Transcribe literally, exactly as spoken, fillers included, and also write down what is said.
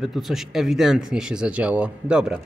Tu coś ewidentnie się zadziało. Dobra.